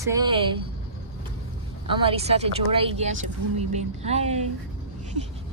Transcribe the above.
છે અમારી સાથે જોડાઈ ગયા છે ભૂમિબેન. હાય.